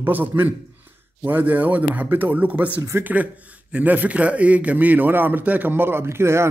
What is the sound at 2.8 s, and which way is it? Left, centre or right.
Speech, right.